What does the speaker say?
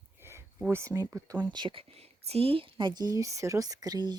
Восьмий бутончик. Ці, надіюсь, розкриють.